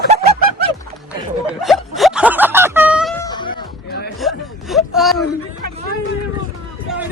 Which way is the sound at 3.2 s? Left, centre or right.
Centre.